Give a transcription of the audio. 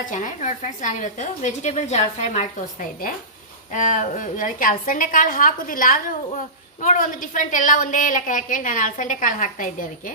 ಚೆನ್ನಾಗಿ ನೋಡಿ ಫ್ರೆಂಡ್ಸ್, ನಾನಿವತ್ತು ವೆಜಿಟೇಬಲ್ ಜಾಲ್ ಫ್ರೈ ಮಾಡಿ ತೋರಿಸ್ತಾ ಇದ್ದೆ. ಅದಕ್ಕೆ ಅಲಸಂಡೆ ಕಾಳು ಹಾಕೋದಿಲ್ಲ, ಆದರೂ ನೋಡು ಒಂದು ಡಿಫ್ರೆಂಟ್, ಎಲ್ಲ ಒಂದೇ ಲೆಕ್ಕ ಹಾಕಿ ನಾನು ಅಲಸಂಡೆ ಕಾಳು ಹಾಕ್ತಾ ಇದ್ದೆ ಅದಕ್ಕೆ.